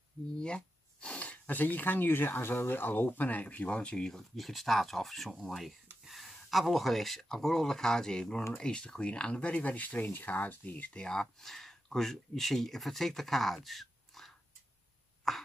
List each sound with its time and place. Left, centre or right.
0.4 s a sound: centre
1.5 s speech: left; by 4.3 s centre
4.4 s speech: centre; by 11.1 s left
11.1 s speech: centre
15.3 s throat clearing: centre